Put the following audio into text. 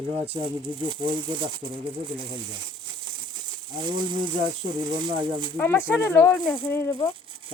আছে, আমি যদি কই তো ডাক্তারের কাছে গেলে ফাইবা। আর ওল মিজাজ শরীর নাই, আমি যদি আমার শরীর ওল আছে নি দেবো।